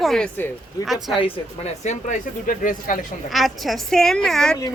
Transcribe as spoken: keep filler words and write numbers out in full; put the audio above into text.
কম। ড্রেসে দুইটা আচ্ছা। প্রাইসে, মানে সেম প্রাইসে দুইটা ড্রেস কালেকশন থাকে। আচ্ছা, সেম।